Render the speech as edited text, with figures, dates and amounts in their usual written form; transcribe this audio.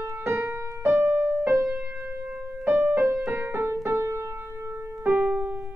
(no speech)